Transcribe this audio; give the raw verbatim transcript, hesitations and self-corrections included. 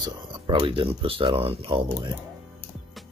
So I probably didn't push that on all the way.